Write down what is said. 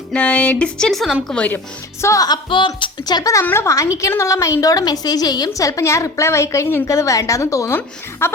Distance നമുക്ക് വരും. So അപ്പോൾ ചിലപ്പോൾ നമ്മൾ വാങ്ങിക്കണം എന്നുള്ള മൈൻഡോടെ മെസ്സേജ് ചെയ്യും. ചിലപ്പോൾ ഞാൻ റിപ്ലൈ ആയി കഴിഞ്ഞ് നിങ്ങൾക്കത് വേണ്ടാന്ന് തോന്നും. അപ്പോൾ.